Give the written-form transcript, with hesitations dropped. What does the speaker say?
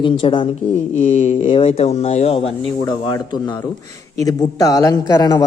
ఉపయోగించడానికి ఈ ఏవైతే ఉన్నాయో అవన్నీ కూడా వాడుతున్నారు. ఇది బుట్ట అలంకరణ.